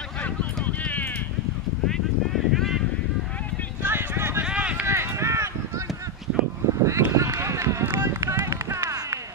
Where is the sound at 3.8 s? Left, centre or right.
Right.